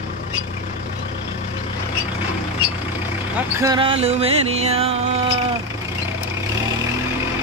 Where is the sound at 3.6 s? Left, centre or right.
Centre.